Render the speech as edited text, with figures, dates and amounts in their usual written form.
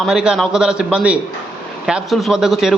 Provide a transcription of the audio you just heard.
America నౌకాదళ సిబ్బంది capsules వద్దకు.